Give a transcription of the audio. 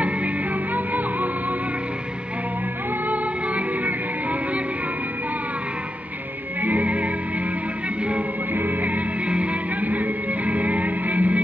Me from the Lord. Although I journey from a mile, very beautiful, every tenement, every.